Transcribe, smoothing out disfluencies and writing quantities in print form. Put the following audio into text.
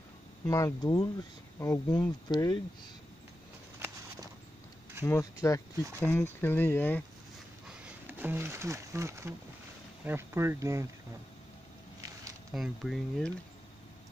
Maduros, alguns verdes. Vou mostrar aqui como que ele é, como que o fruto é por dentro, ó. Vamos abrir ele.